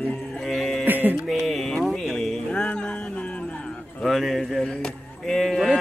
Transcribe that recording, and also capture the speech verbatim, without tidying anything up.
Me, me.